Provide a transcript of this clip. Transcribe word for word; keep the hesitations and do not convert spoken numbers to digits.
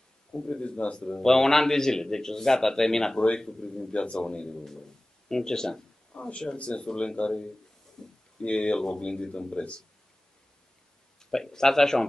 Cum priviți dumneavoastră? Păi un an de zile, deci sunt gata, terminat. Proiectul privind Piața Unirii? În ce sens? Așa, în sensurile în care e el oglindit în presă. Păi, stați așa un